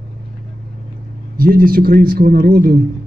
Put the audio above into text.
Єдність українського народу.